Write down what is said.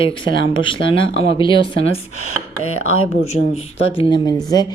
Yükselen burçlarını ama biliyorsanız ay burcunuzu da dinlemenizi.